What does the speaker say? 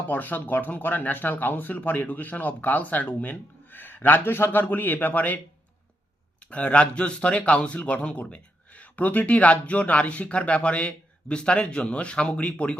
পর্ষদ গঠন করা, National Council for Education of Girls and Women। রাজ্য সরকারগুলি এ ব্যাপারে রাজ্য স্তরে কাউন্সিল গঠন করবে। প্রতিটি রাজ্য নারী শিক্ষার ব্যাপারে বিস্তারের জন্য সামগ্রিক।